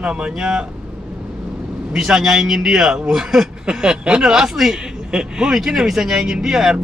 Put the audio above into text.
Namanya bisa nyaingin dia. Bener asli. Gue bikin yang bisa nyaingin dia.